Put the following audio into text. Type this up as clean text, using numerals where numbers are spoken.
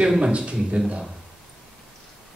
만 지키면 된다.